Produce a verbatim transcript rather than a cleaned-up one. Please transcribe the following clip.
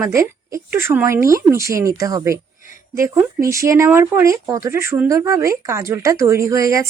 আমাদের একটু সময় নিয়ে মিশিয়ে নিতে হবে। দেখুন, মিশিয়ে নেওয়ার পরে কতটা সুন্দরভাবে কাজলটা তৈরি হয়ে গেছে।